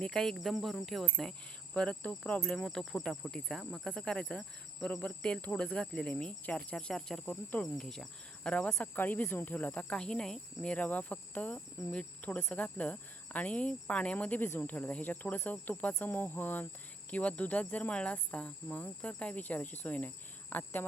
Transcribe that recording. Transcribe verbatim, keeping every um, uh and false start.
मी काही एकदम भरून ठेवत नाही, परत तो प्रॉब्लेम होतो फुटाफुटीचा. मग कसं करायचं, बरोबर तेल थोडंच घातलेलं आहे मी, चार चार चार चार करून तळून घ्यायच्या. रवा सकाळी भिजवून ठेवला होता, काही नाही, मी रवा फक्त मीठ थोडंसं घातलं आणि पाण्यामध्ये भिजवून ठेवलं होता. ह्याच्यात थोडंसं तुपाचं मोहन किंवा दुधात जर मळला असता मग तर काय विचारायची सोय नाही. आत्या.